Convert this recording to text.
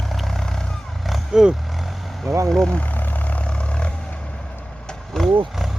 เออ ระวังลม โอ้